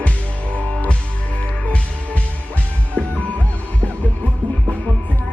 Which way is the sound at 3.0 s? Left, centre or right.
Left.